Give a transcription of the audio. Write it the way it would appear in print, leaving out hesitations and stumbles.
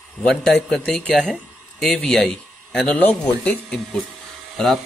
1 type करते ही क्या है, AVI, analogue voltage input. और आप